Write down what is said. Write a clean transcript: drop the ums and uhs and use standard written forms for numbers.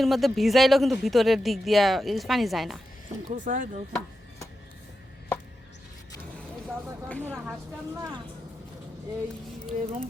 এর মধ্যে ভিজাইলেও কিন্তু ভিতরের দিক দিয়া পানি যায় না। খোঁচায় দাও। এই জালটা আপনারা হাসতেন না, এই রুম।